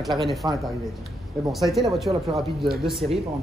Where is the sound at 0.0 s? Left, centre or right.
Centre.